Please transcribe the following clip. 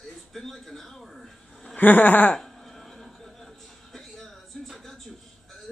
It's been like an hour. Hey, since I got you,